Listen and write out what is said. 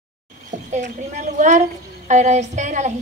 En primer lugar, agradecer a las